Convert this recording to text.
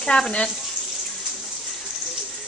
Cabinet.